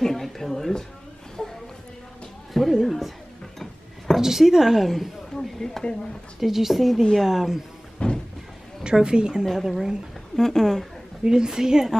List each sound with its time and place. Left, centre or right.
0.0 s a sound: centre
2.8 s a woman's voice: centre
4.2 s a woman's voice: centre
5.4 s a sound: centre
6.4 s a woman's voice: centre
8.0 s a sound: left
8.8 s a woman's voice: centre
9.5 s a woman's voice: centre
11.2 s a woman's voice: centre